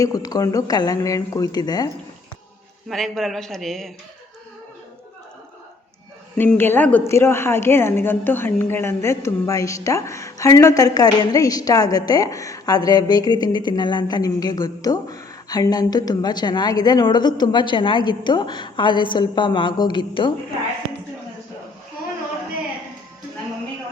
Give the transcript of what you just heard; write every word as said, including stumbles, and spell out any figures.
ಕುತ್ಕೊಂಡು ಕಲ್ಲಂಗಡಿ ಹಣ್ಣು ಕುಯ್ತಿದೆ. ಮನೆಗೆ ಬರಲ್ವಾ ಶಾರಿ? ನಿಮಗೆಲ್ಲ ಗೊತ್ತಿರೋ ಹಾಗೆ ನನಗಂತೂ ಹಣ್ಣುಗಳಂದರೆ ತುಂಬ ಇಷ್ಟ. ಹಣ್ಣು ತರಕಾರಿ ಅಂದರೆ ಇಷ್ಟ ಆಗುತ್ತೆ. ಆದರೆ ಬೇಕ್ರಿ ತಿಂಡಿ ತಿನ್ನಲ್ಲ ಅಂತ ನಿಮಗೆ ಗೊತ್ತು. ಹಣ್ಣಂತೂ ತುಂಬ ಚೆನ್ನಾಗಿದೆ, ನೋಡೋದಕ್ಕೆ ತುಂಬ ಚೆನ್ನಾಗಿತ್ತು, ಆದರೆ ಸ್ವಲ್ಪ ಮಾಗೋಗಿತ್ತು.